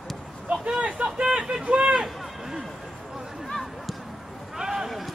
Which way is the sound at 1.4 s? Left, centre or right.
Centre.